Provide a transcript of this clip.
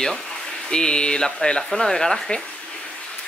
Y la zona del garaje.